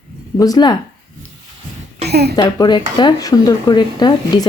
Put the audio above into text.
বুঝলা? হ্যাঁ। তারপরে একটা সুন্দর করে একটা ডিজাইন।